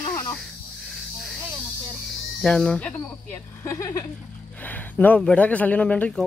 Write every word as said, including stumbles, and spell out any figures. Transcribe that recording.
No, no. Ya no quiero. Ya no. Yo tampoco quiero. No, ¿verdad que salieron bien rico?